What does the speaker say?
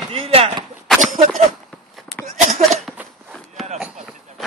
D-that.